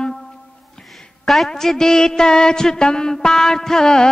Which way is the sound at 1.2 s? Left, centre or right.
Centre.